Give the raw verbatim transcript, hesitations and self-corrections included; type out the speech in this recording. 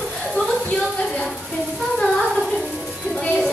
너무 귀여운 거야. 그냥 괜찮아. 근데.